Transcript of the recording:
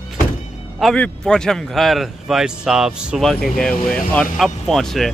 अभी पहुंचे हम घर भाई साहब, सुबह के गए हुए और अब पहुंचे।